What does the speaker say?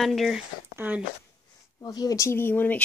Monitor on, well, if you have a TV, you want to make